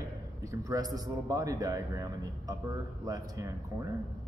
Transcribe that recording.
You can press this little body diagram in the upper left-hand corner.